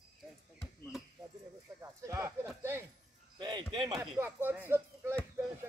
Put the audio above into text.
Sexta-feira tem? Tem, Marquinhos. Eu acordo cedo, fico lá esperando.